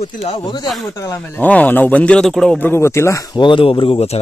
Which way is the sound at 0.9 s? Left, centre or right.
Left.